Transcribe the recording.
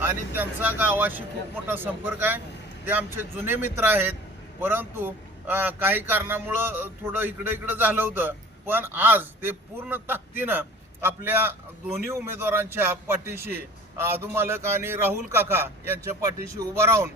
आणि त्यांचा गावाशी खूप मोठा संपर्क आहे. ते आमचे जुने मित्र आहेत, परंतु काही कारणामुळं थोडं इकडं इकडं झालं होतं, पण आज ते पूर्ण ताकदीनं आपल्या दोन्ही उमेदवारांच्या पाठीशी, आदुमालक आणि राहुल काका यांच्या पाठीशी उभा राहून.